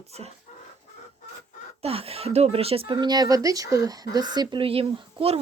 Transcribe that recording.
Так, добре, зараз поміняю водичку, досиплю їм корм.